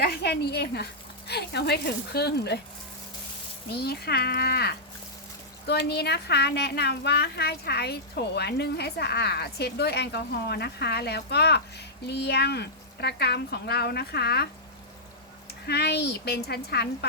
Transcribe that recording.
ได้แค่นี้เองอะ ยังไม่ถึงครึ่งเลย นี่ค่ะ ตัวนี้นะคะแนะนำว่าให้ใช้โถนึ่งให้สะอาด เช็ดด้วยแอลกอฮอล์นะคะ แล้วก็เรียงระกำของเรานะคะ ให้เป็นชั้นๆไป